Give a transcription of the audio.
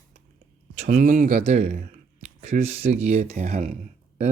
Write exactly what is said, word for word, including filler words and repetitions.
전문가들 글쓰기에 대한.